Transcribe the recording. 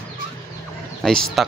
Na-stuck.